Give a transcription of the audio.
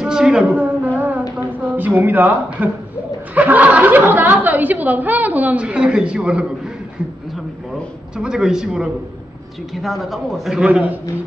27이라고. 25입니다. 25 나왔어요. 25 나왔어. 하나만 더 나오면 돼요. 첫 번째 거 25라고. 참 뭐라고? 첫 번째 거 25라고. 지금 계산하다 까먹었어. 그건.